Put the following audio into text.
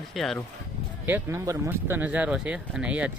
છે સારું, એક નંબર મસ્ત નજારો છે. અને અહીંયા.